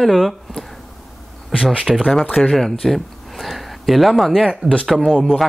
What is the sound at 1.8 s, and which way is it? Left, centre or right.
Speech, centre.